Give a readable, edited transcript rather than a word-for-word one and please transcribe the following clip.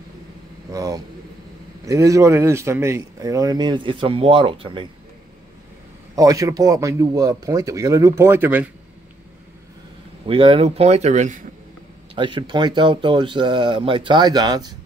It is what it is to me. You know what I mean? It's a model to me. Oh, I should have pulled out my new pointer. We got a new pointer in. We got a new pointer in. I should point out those my tie downs.